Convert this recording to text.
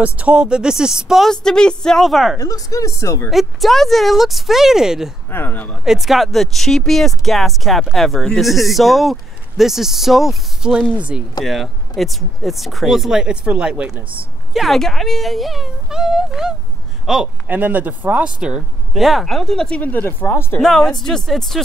Was told that this is supposed to be silver. It looks good as silver. It doesn't. It looks faded. I don't know about that. It's got the cheapest gas cap ever. This is so flimsy. Yeah. It's crazy. Well, it's light. It's for lightweightness. Yeah, I mean, yeah. Oh, and then the defroster. I don't think that's even the defroster. No, it's just.